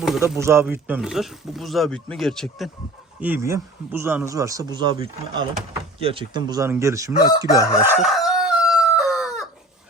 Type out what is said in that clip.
Burada da buzağı büyütmemiz var. Bu buzağı büyütme gerçekten iyi bir yem. Buzağınız varsa buzağı büyütme alın. Gerçekten buzağının gelişimini etkiliyor arkadaşlar.